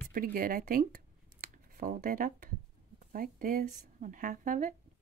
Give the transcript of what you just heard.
It's pretty good, I think. Fold it up, looks like this on half of it.